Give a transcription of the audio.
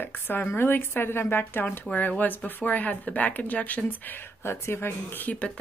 So I'm really excited I'm back down to where I was before I had the back injections. Let's see if I can keep it